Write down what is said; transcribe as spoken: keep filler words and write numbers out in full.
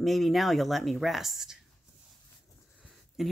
Maybe now you'll let me rest. And